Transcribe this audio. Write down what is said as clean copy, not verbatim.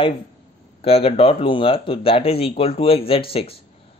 का अगर डॉट लूंगा तो that is equal to Z6।